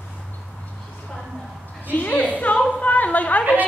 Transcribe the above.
She's fun though. She is so fun. Like, I